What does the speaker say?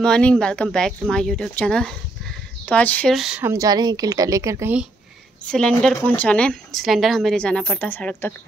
Morning, welcome back to my YouTube channel. तो आज फिर हम जा रहे हैं किल्टर लेकर कहीं सिलेंडर पहुंचाने। सिलेंडर हमें ले जाना पड़ता है सड़क तक।